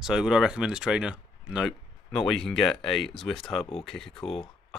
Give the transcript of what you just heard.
So would I recommend this trainer? Nope. Not where you can get a Zwift hub or Kickr Core.